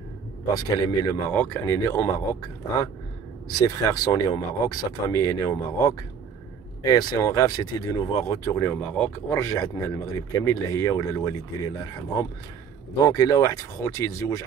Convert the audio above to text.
Parce qu'elle aimait le Maroc, elle est née au Maroc, hein. Ses frères sont nés au Maroc, sa famille est née au Maroc. Et son rêve, c'était de nous voir retourner au Maroc. ورجعتنا للمغرب كاملين، لا هي ولا الوالد ديالي الله يرحمهم. Donc الا واحد في خوتي يتزوج.